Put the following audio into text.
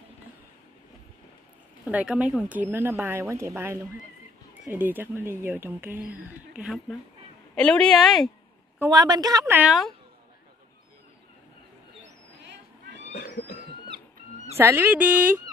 Ở đây có mấy con chim đó, nó bay quá trời bay luôn á. Đi chắc nó đi vô trong cái hốc đó. Ê Lưu đi ơi, con qua bên cái hốc này không? Salut đi.